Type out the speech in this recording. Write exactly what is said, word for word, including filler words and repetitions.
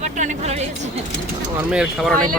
অনেক ভালো হয়ে গেছে। আমার মেয়ের খাবার অনেক।